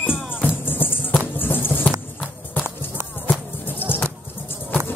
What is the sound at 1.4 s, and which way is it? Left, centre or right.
Music, left.